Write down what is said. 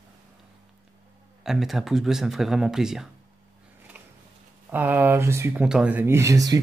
À mettre un pouce bleu, ça me ferait vraiment plaisir. Ah, je suis content les amis, je suis